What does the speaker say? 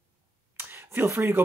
Feel free to go